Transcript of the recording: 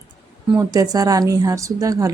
मोत्याचा राणीहार सुद्धा घालून.